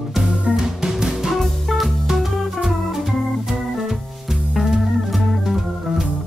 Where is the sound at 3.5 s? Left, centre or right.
Centre.